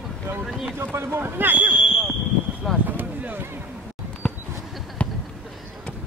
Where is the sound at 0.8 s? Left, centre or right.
Right.